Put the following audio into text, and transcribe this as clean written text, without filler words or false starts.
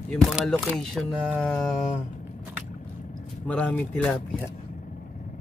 Yung mga location na maraming tilapia.